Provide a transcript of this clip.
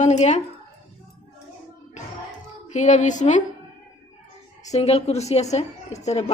बन गया। फिर अब इसमें सिंगल क्रोशिया से इस तरह।